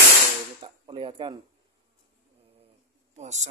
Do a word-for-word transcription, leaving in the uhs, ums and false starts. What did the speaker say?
Ini tak perlihatkan. Pasang.